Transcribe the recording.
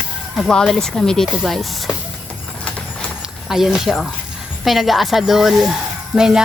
Nagwawalis kami dito, guys. Ayun siya, oh. May nag-aasadol. May